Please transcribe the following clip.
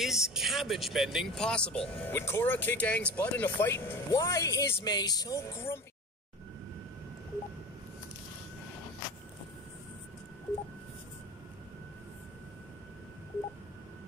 Is cabbage bending possible? Would Korra kick Aang's butt in a fight? Why is Mai so grumpy?